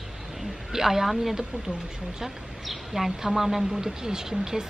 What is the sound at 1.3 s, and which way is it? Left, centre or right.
Speech, centre.